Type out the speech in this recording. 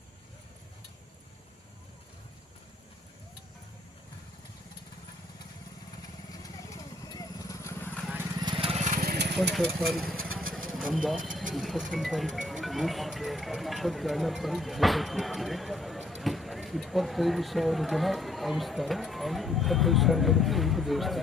20ನೇ ತಾರೀಕು ಗಂಧ, 21 ತಾರೀಕು ಉರುಸ್, 22ನೇ ತಾರೀಕು ಜಿಯಾರತ್ ಇರ್ತದೆ. 25,000 ಜನ ಆಗಮಿಸ್ತಾರೆ ಹಾಗೂ 25,000 ಜನಕ್ಕೆ ಊಟ ವ್ಯವಸ್ಥೆ.